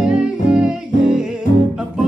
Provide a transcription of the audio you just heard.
Yeah.